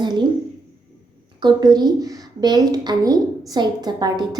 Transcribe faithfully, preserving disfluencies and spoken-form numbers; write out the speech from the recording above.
झाली. कटोरी, बेल्ट आणि साईडचा पार्ट इथं.